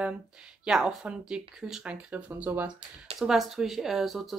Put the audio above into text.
Ja, auch von die Kühlschrankgriff und sowas. Sowas tue ich so.